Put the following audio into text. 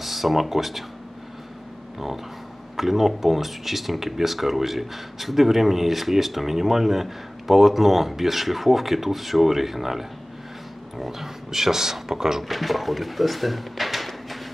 Сама кость. Вот. Клинок полностью чистенький, без коррозии. Следы времени, если есть, то минимальные. Полотно без шлифовки, тут все в оригинале. Вот. Сейчас покажу, как проходят тесты.